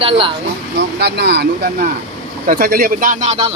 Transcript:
ด้านหลัง น้องด้านหน้านุด้านหน้า แต่ถ้าจะเรียกเป็นด้านหน้าด้านหลัง